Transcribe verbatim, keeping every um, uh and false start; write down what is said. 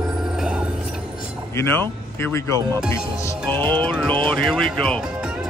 You know, here we go, my peoples. Oh, Lord, here we go.